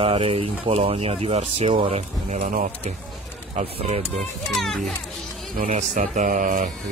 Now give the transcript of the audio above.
In Polonia diverse ore nella notte al freddo, quindi non è stata